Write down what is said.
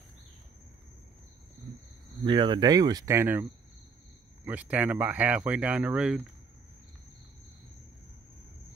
The other day we're standing about halfway down the road.